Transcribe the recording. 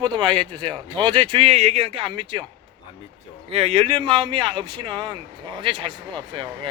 홍보도 많이 해주세요. 도저히 주위에 얘기하는 게 안 믿죠? 안 믿죠. 예, 열린 마음이 없이는 도저히 잘 수가 없어요. 예.